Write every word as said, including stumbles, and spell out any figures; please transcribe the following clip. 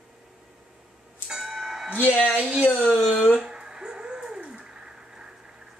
Yeah, yeah.